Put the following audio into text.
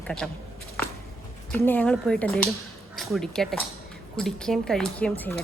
കേട്ടോ. പിന്നെ ഞങ്ങൾ പോയിട്ട് എന്തെങ്കിലും കുടിക്കട്ടെ, കുടിക്കുകയും കഴിക്കുകയും ചെയ്യട്ടെ.